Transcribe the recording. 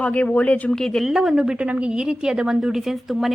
ಹಾಗೆ ಓಲೆ ಜುಮ್ಕಿ ಇದೆಲ್ಲವನ್ನು ಬಿಟ್ಟು ನಮಗೆ ಈ ರೀತಿಯಾದ ಒಂದು ಡಿಸೈನ್ಸ್ ತುಂಬಾನೇ.